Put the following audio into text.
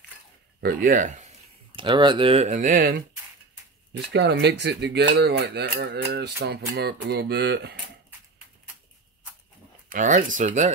But yeah, that right there. And then just kind of mix it together like that right there. Stomp them up a little bit. All right, so that